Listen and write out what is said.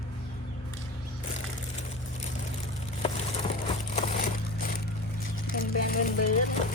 เป็นแบนเบิร์ด